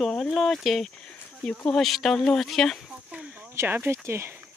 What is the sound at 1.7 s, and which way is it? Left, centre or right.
Speech, centre.